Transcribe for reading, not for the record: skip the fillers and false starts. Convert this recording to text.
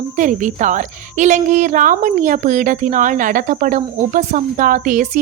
தெரிவித்தார். இலங்கை ராமண்ய பீடத்தினால் நடத்தப்படும் உபசம்தா தேசிய